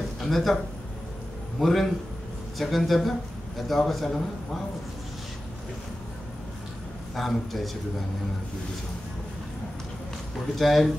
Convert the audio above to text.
E medek mwurin second depe, e doahke salenge mwahu. Dahme kitail sohte pahn iang ahneki soahng pwukat? Pwe kitail